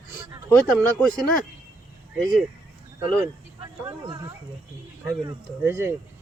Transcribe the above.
হইতাম না কইছি না। এই যে চলুন। খাইবেন তো। এই যে।